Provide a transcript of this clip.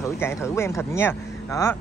Thử chạy thử với em Thịnh nha. Đó.